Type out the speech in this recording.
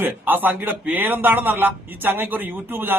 ആ സംഘിയുടെ പേരെന്താണെന്നറിയില്ല. ഈ ചങ്ങയ്ക്ക് ഒരു യൂട്യൂബ്.